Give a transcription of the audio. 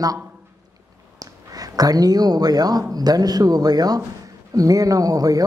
தான். கன்னியும் உபயம், தனுசு உபயம், மீனம் உபயம்.